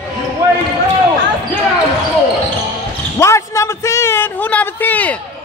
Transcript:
Watch number 10. Who number 10?